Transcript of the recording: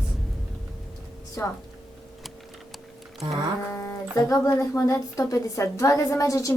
Все. Так. Зароблених монет 150. Два рази менше, ніж.